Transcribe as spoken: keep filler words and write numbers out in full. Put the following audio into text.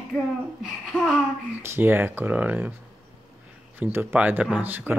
Ecco. Chi è quello lì? Finto Spider-Man, sicuramente.